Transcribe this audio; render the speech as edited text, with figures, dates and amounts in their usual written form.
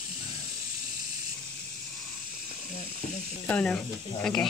Oh no. Okay.